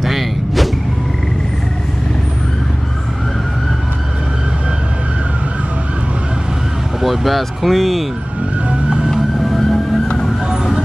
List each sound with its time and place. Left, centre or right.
0.0 s vehicle: centre
7.0 s speech: centre
8.6 s vehicle: right
9.4 s music: centre
10.5 s vehicle: centre